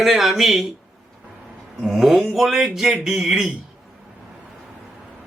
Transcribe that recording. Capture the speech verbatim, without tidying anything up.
এখানে আমি মঙ্গলের যে ডিগ্রি।